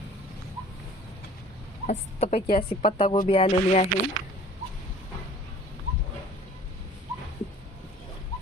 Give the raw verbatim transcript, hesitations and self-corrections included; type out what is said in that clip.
मस्तपैकी अशी पत्तागोबी आलेली आहे.